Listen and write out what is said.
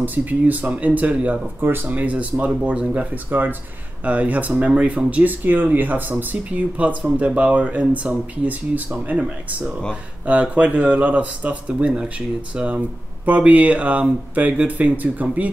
CPUs from Intel, you have of course some ASUS motherboards and graphics cards. You have some memory from G-Skill, you have some CPU pods from der8auer, and some PSUs from Enermax. So wow. Quite a lot of stuff to win actually. It's probably a very good thing to compete.